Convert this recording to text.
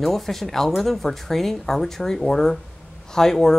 No efficient algorithm for training arbitrary order, high order.